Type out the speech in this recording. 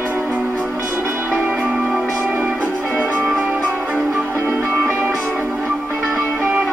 (no speech)